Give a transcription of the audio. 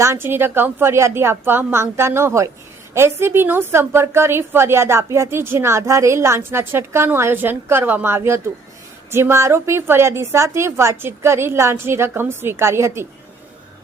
લાંચની રકમ ફરિયાદી આપવા માંગતા ન હોય એસીબીનો સંપર્ક કરી ફરિયાદ આપી હતી, જેના આધારે લાંચના છટકાનું આયોજન કરવામાં આવ્યું હતું, જેમાં આરોપી ફરિયાદી સાથે વાતચીત કરી લાંચની રકમ સ્વીકારી હતી.